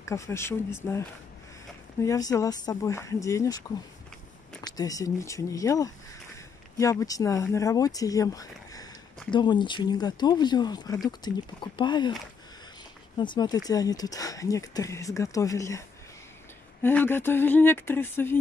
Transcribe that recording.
Кафе Шу, не знаю. Но я взяла с собой денежку, что я сегодня ничего не ела. Я обычно на работе ем, дома ничего не готовлю, продукты не покупаю. Вот смотрите, они тут некоторые изготовили. Изготовили некоторые сувениры.